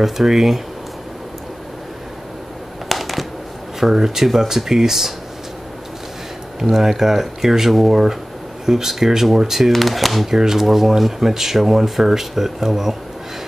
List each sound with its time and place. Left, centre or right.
0.0 s speech: centre
2.9 s a sound: centre
3.9 s speech: centre
6.6 s speech: centre
10.2 s speech: centre